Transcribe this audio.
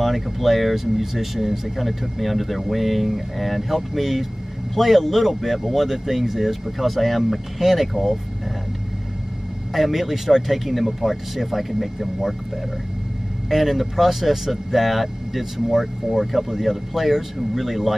Harmonica players and musicians. They kind of took me under their wing and helped me play a little bit. But one of the things is, because I am mechanical, and I immediately started taking them apart to see if I could make them work better. And in the process of that, did some work for a couple of the other players who really liked.